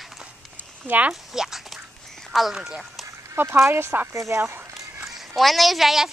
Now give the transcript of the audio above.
Yeah? Yeah. All of them do. What part of Soccerville? One lives right up